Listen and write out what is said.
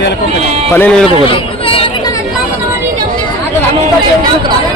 12,000కు ఒకటి.